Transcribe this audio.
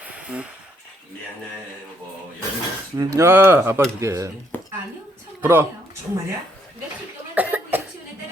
응. 미안해 여보. 응. 야, 아빠 줄게. 아니요, 불어. 정말이야? 며칠 동안 유치원에.